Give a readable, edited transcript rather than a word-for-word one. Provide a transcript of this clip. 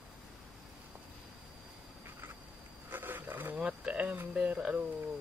Nggak muat ke ember, aduh.